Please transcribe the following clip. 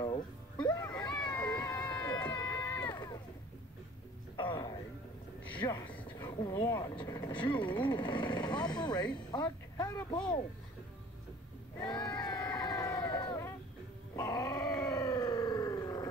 I just want to operate a catapult.